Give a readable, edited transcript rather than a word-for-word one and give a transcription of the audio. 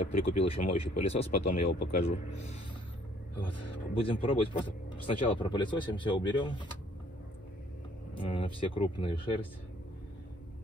Я прикупил еще моющий пылесос, потом я его покажу. Вот. Будем пробовать просто. Сначала пропылесосим, все уберем. Все крупные шерсть.